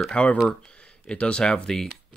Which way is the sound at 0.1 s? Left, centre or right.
Left.